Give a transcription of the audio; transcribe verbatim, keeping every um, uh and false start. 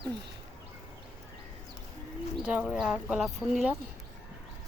যাও, গোলাপ ফুল নিলাম।